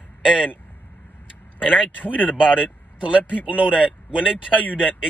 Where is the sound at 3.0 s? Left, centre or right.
Right.